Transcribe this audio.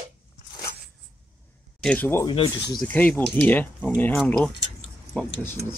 Yeah, so what we've noticed is the cable here on the handle, well, this is the